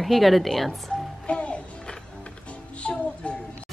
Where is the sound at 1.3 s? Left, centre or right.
Left.